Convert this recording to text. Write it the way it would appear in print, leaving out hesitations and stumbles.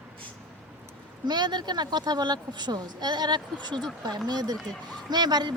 মেয়েদেরকে না কথা বলা খুব সহজ, এরা খুব সুযোগ পায় মেয়েদেরকে। মেয়ে বাড়ির।